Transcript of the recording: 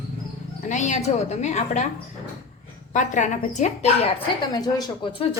અને અહીંયા જુઓ તમે, આપણા પાત્રાના ભજીયા તૈયાર છે, તમે જોઈ શકો છો.